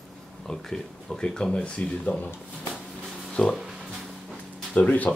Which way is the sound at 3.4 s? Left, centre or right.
Left.